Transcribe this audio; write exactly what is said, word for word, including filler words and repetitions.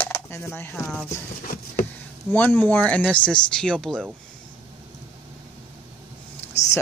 And then I have one more, and this is teal blue. So.